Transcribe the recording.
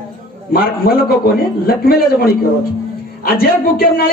Mark म लको कोनी, लखमेले जकोणी केरो छु। आ जे बुकेम नाळी।